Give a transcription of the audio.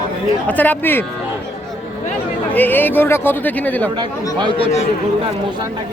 আচ্ছা রাব্বি, এই গরুটা কততে কিনে দিলাম? ভয় করছে যে গরুটার মোশনটা।